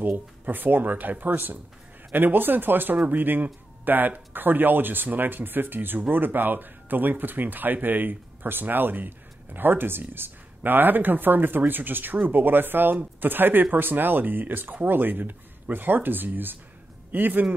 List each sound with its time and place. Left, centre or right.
0.0 s speech: right